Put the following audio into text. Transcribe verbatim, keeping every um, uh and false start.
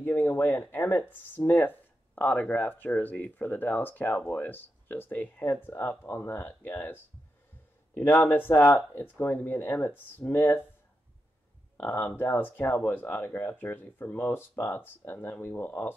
Giving away an Emmitt Smith autographed jersey for the Dallas Cowboys. Just a heads up on that, guys. Do not miss out. It's going to be an Emmitt Smith um, Dallas Cowboys autographed jersey for most spots, and then we will also